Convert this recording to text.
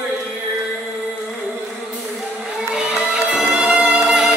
You.